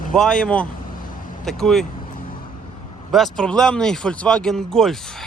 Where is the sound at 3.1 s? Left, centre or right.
Centre.